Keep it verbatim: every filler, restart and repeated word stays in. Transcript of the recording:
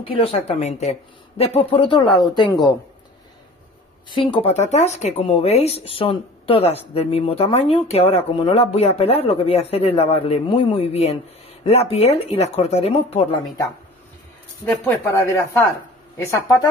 Un kilo exactamente. Después, por otro lado, tengo cinco patatas que, como veis, son todas del mismo tamaño, que ahora, como no las voy a pelar, lo que voy a hacer es lavarle muy muy bien la piel y las cortaremos por la mitad. Después, para aderezar esas patatas,